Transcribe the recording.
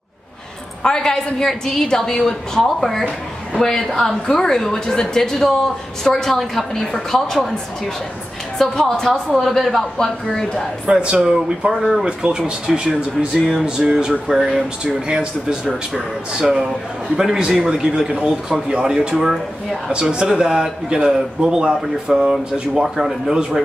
All right, guys, I'm here at DEW with Paul Burke with Gooroo, which is a digital storytelling company for cultural institutions. So, Paul, tell us a little bit about what Guru does. Right, so we partner with cultural institutions of museums, zoos, or aquariums to enhance the visitor experience. So you've been to a museum where they give you like an old clunky audio tour. Yeah. So instead of that, you get a mobile app on your phone. As you walk around, it knows right